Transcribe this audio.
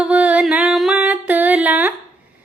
कवना मातला.